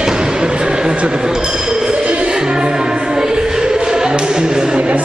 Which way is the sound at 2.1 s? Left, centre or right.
Right.